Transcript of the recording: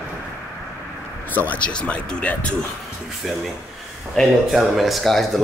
So I just might do that too. You feel me? Ain't no telling, man. Sky's the